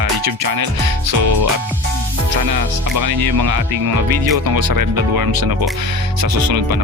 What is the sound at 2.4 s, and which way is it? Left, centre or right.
Speech, right.